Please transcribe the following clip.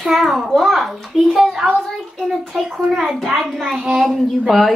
Count. Why? Because I was like in a tight corner, I bagged my head and you bagged. Well,